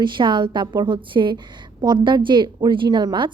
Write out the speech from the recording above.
বরিশাল, তারপর হচ্ছে পদ্মার যে অরিজিনাল মাছ।